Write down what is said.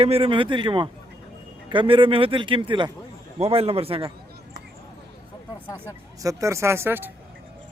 कमी रमी होतील की मग? कमी रमी होतील किमतीला. मोबाईल नंबर सांगा. 7066. 7066.